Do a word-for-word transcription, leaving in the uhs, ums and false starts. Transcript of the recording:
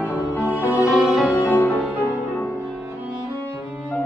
(no speech)